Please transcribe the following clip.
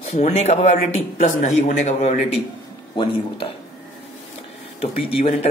होने का probability plus नहीं होने का प्रोबेबिलिटी 1 ही होता है। तो P E1।